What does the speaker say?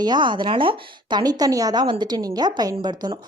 இல்லையா? அதனால் தனித்தனியாக தான் வந்துட்டு நீங்கள் பயன்படுத்தணும்.